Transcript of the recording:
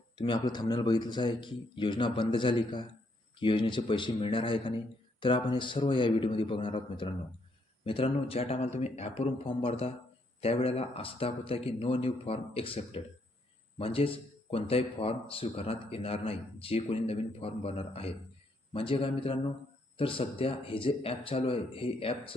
तुम्ही आपलं थंबनेल बघितलंच आहे की योजना बंद झाली का, की योजनेचे पैसे मिळणार आहे का नाही, तर आपण हे सर्व या व्हिडिओमध्ये बघणार आहोत मित्रांनो. मित्रांनो, ज्या टायमाला तुम्ही ॲपवरून फॉर्म भरता त्यावेळेला असं दाखवतं आहे की no new form accepted, म्हणजेच कोणताही फॉर्म स्वीकारण्यात येणार नाही जे कोणी नवीन फॉर्म भरणार आहेत. म्हणजे काय मित्रांनो, तर सध्या हे जे ॲप चालू आहे हे ॲपचं.